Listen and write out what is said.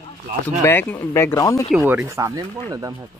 तो बैकग्राउंड में क्यों बोल रही है? सामने में बोल ना, दम है तो।